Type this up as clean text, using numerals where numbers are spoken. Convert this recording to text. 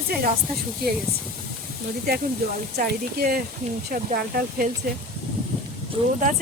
রাস্তা শুকিয়ে গেছে, নদীতে এখন জল, চারিদিকে সব জাল টাল ফেলছে, রোদ আছে।